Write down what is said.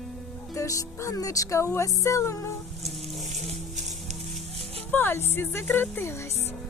Тож панночка у веселому вальсі закрутилась.